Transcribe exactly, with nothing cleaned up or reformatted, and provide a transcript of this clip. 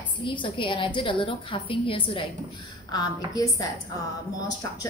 Sleeves, okay, and I did a little cuffing here so that um, it gives that uh, more structured.